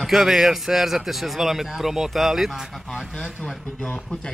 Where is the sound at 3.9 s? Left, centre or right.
Centre.